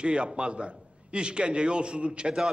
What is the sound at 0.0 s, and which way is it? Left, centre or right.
A man's voice, right.